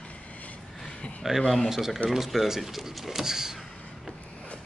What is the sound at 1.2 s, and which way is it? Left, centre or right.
Speech, centre.